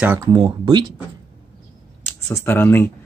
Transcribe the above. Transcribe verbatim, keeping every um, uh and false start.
Мог быть со стороны.